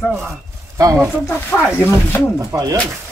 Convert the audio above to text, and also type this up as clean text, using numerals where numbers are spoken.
Tá lá. Tá o motor tá falhando, viu? Tá falhando?